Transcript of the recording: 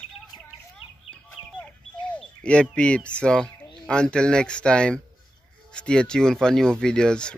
Yeah, peeps, so until next time, stay tuned for new videos.